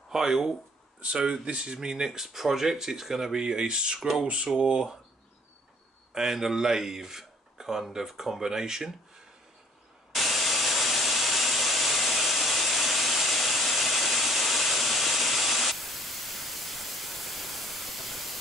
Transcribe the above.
Hi all, so this is me next project. It's going to be a scroll saw and a lathe kind of combination.